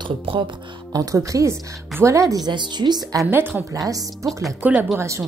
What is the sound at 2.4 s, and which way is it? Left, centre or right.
Speech, right.